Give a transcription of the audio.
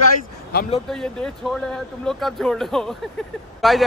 Guys हम लोग तो ये देश छोड़ रहे हैं, तुम लोग कब छोड़ रहे हो? गाइस।